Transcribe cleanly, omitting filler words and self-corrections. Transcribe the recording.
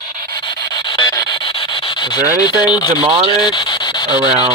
Is there anything demonic around?